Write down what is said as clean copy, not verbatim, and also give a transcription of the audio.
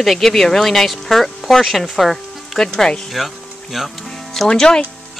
They give you a really nice portion for good price. Yeah, yeah. So enjoy.